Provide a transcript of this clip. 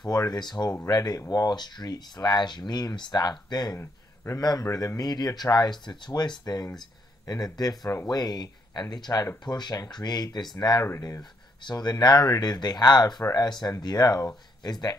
For this whole Reddit Wall Street slash meme stock thing, remember, the media tries to twist things in a different way, and they try to push and create this narrative. So the narrative they have for SNDL is that